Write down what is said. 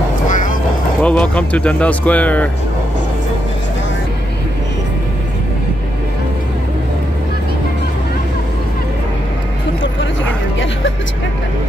Well, welcome to Dundas Square.